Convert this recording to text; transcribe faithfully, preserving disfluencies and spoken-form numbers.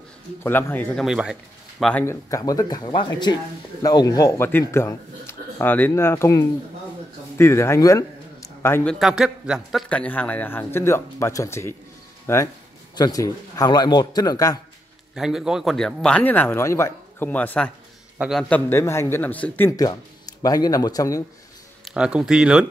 của năm hai nghìn không trăm mười bảy. Và Hai Nguyễn cảm ơn tất cả các bác anh chị đã ủng hộ và tin tưởng đến công ty điện tử Hai Nguyễn. Và Hai Nguyễn cam kết rằng tất cả những hàng này là hàng chất lượng và chuẩn chỉ. Đấy, chuẩn chỉ, hàng loại một, chất lượng cao. Hai Nguyễn có cái quan điểm bán như nào phải nói như vậy, không mà sai. Và an tâm đến với Hai Nguyễn là một sự tin tưởng, và Hai Nguyễn là một trong những công ty lớn.